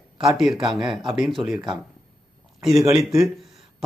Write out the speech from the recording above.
காட்டியிருக்காங்க அப்படின்னு சொல்லியிருக்காங்க. இது கழித்து.